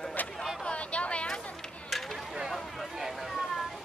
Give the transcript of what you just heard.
Cho bé.